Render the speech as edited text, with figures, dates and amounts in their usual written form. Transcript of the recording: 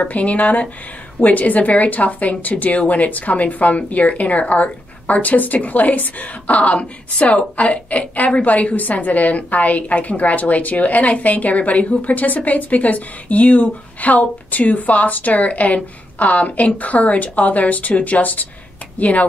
Painting on it, which is a very tough thing to do when it's coming from your inner artistic place. So everybody who sends it in, I congratulate you, and I thank everybody who participates, because you help to foster and encourage others to just, you know,